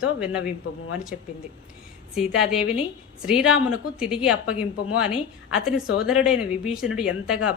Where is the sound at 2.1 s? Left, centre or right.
Centre.